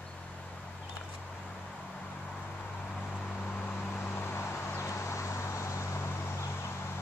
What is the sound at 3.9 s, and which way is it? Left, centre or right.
Vehicle, left.